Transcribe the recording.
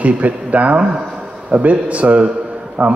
Keep it down a bit. So.